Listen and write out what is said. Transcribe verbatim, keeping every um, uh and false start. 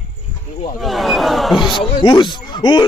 उस उस।